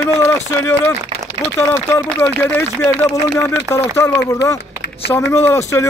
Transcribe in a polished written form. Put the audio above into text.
Olarak söylüyorum. Bu taraftar bu bölgede hiçbir yerde bulunmayan bir taraftar var burada. Samimi olarak söylüyorum.